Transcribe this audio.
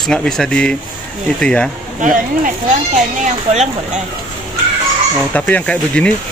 Nggak bisa di itu ya. Kalau ini meteran kayaknya yang kolong boleh. Oh, tapi yang kayak begini.